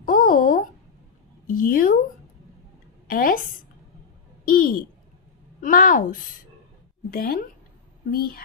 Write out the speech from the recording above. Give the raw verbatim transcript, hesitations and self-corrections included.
O U S E, mouse. Then we